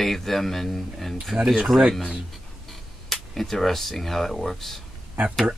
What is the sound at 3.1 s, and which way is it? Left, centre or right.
Speech, centre.